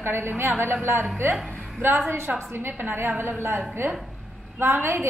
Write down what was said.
கடையிலுமே அவைலபிளாக இருக்குது. கிராசரி ஷாப்ஸ்லையுமே இப்போ நிறைய அவைலபிளாக இருக்குது. வாங்க இது.